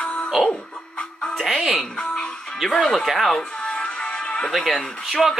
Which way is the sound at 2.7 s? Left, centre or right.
Centre.